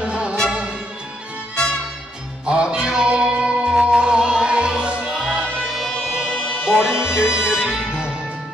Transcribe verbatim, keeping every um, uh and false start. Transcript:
Adiós, Borinquen querida.